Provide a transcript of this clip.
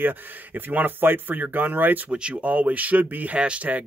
If you want to fight for your gun rights, which you always should be, hashtag